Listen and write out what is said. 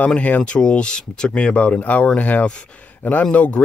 Common hand tools. It took me about an hour and a half, and I'm no